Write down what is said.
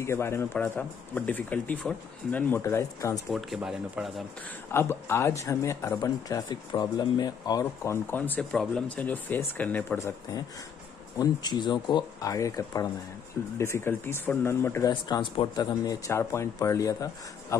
के बारे में पढ़ा था और difficulty for non motorised transport के बारे में पढ़ा था। अब आज हमें urban traffic problem में और कौन कौन से प्रॉब्लम्स हैं जो फेस करने पड़ सकते हैं, उन चीज़ों को आगे का पढ़ना है। Difficulties for non motorised transport तक हमने 4 पॉइंट पढ़ लिया था। अब।